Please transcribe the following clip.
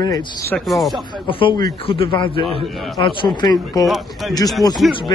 Minutes, second half, I thought we could have had something, but it just wasn't to be.